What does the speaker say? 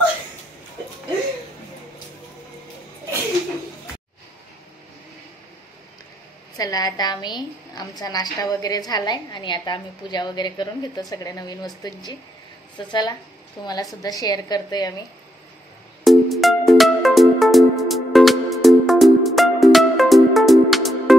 चला आता आम्ही आमचा नाश्ता वगैरे झालाय आणि आता आम्ही पूजा वगैरे करून घेतो सगळ्या नवीन वस्तूंची. सो चला तुम्हाला सुद्धा शेअर करतोय आम्ही.